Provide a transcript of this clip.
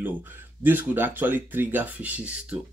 This could actually trigger fishes to